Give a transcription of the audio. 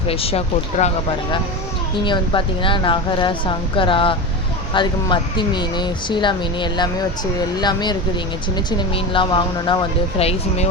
ஃப்ரெஷ்ஷாக கொட்டுறாங்க பாருங்கள். இங்கே வந்து பார்த்தீங்கன்னா நகரை, சங்கரா, அதுக்கு மத்தி மீன், சீலா மீன் எல்லாமே வச்சு எல்லாமே இருக்குது. இங்கே சின்ன சின்ன மீன்லாம் வாங்கணுன்னா வந்து ப்ரைஸுமே.